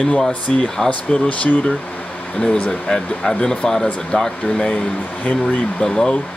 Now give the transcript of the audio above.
NYC hospital shooter, and it was identified as a doctor named Henry Belleau.